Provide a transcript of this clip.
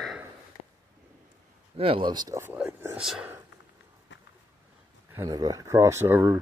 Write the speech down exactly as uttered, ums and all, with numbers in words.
I love stuff like this. Kind of a crossover.